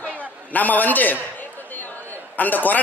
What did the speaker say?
நம்ம வந்து அந்த கொரோனா.